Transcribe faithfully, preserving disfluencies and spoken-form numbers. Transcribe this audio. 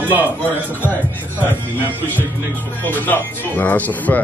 Love. That's a fact. That's a fact. Definitely, man. Appreciate you niggas for pulling up, too. Nah, that's a fact.